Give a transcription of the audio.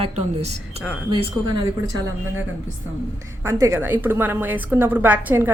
On this వేసుకోగానే అది కూడా చాలా అందంగా కనిపిస్తుంది. అంతే కదా, ఇప్పుడు మనం వేసుకున్నప్పుడు బ్యాక్ చైన్.